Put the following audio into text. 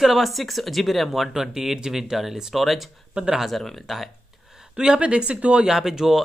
अलावा 6 GB RAM 128 GB internal storage 15,000 में मिलता है। तो यहाँ पे देख सकते हो, यहाँ पे जो